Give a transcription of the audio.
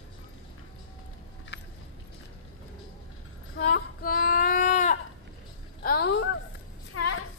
Kakak. Oh.